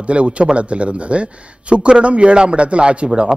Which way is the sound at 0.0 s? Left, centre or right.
Right.